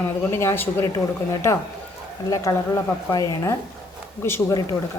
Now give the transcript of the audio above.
അതുകൊണ്ട് ഞാൻ ഷുഗർ ഇട്ട് കൊടുക്കുന്നു കേട്ടോ. നല്ല കളറുള്ള പപ്പായയാണ്. നമുക്ക് ഷുഗർ ഇട്ട് കൊടുക്കാം.